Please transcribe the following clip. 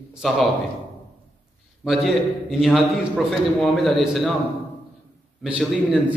sahabi. Madje, në një hadith profeti Muhammed alayhis salam me qëllimin e.